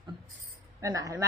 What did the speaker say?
นั่นน่ะเห็นไหม